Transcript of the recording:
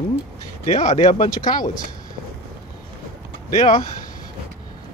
They are. They're a bunch of cowards. They are.